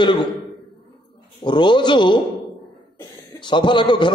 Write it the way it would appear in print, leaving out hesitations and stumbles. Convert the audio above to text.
వెలుగు. రోజు సభలకు.